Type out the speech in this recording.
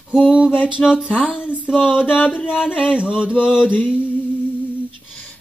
U večno carstvo odabrane odvodiš.